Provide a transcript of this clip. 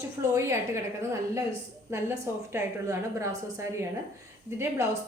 Flowy ആയിട്ട് കിടക്കുന്നത് നല്ല നല്ല സോഫ്റ്റ് ആയിട്ടുള്ളതാണ്. ബ്രാസോ സാരിയാണ്. ഇതിന്റെ ബ്ലൗസ്.